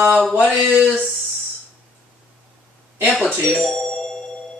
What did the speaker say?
What is amplitude?